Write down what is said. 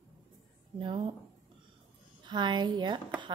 No. Hi, yeah.